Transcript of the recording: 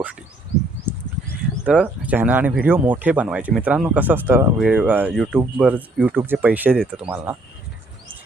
गोष्टी. तर चॅनल आणि व्हिडिओ मोठे बनवायचे. मित्रांनो, कसं असतं, यूट्यूबवर यूट्यूब जे पैसे देतं तुम्हाला ना.